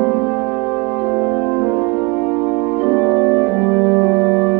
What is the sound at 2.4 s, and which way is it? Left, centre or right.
Organ, centre.